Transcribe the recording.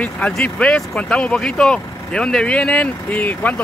Al Jeep Fest, contame un poquito de dónde vienen y cuántos